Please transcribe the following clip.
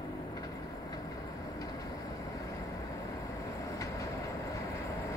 (no speech)